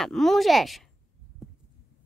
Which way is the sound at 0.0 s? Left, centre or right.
Centre.